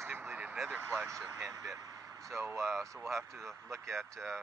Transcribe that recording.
Stimulated another flush of henbit. So we'll have to look at